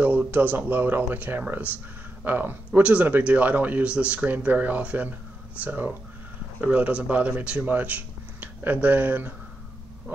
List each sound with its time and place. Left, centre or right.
0.0 s speech: right